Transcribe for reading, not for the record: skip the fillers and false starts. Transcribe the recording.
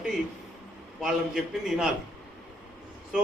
వాళ్ళని చెప్పింది వినాలి. సో.